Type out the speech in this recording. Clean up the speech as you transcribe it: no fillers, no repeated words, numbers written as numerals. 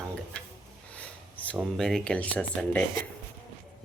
ಹಂಗೆ ಸೋಂಬೇರಿ ಕೆಲಸ ಸಂಡೇ.